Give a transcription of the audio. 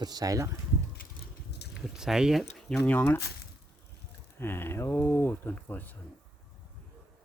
สดใสแล้ว สดใส ยองๆละ โอ้ต้นโกศล